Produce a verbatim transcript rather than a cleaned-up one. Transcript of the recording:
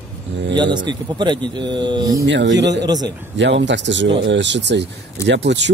Я наскільки попередні е, ті Ні, я- рази. Я вам так скажу, е, що це я плачу.